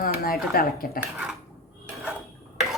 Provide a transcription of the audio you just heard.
നന്നായിട്ട് തിളയ്ക്കട്ടെ.